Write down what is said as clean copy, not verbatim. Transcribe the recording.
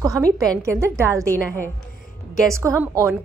को हमें पैन के अंदर डाल देना है। गैस को हम ऑन।